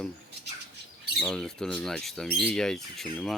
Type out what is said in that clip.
Але ніхто не знає, чи там є яйця, чи нема.